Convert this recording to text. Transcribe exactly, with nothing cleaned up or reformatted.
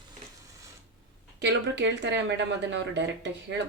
ಕೆಲವೊಬ್ರು ಕೇಳ್ತಾರೆ, ಮೇಡಮ್, ಅದನ್ನು ಅವರು ಡೈರೆಕ್ಟಾಗಿ.